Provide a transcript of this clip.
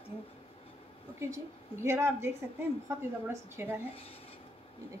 Okay जी, घेरा आप देख सकते हैं, बहुत ही ज़बरदस्त घेरा है। ये देखिए।